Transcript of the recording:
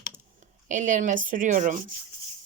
Ellerime sürüyorum.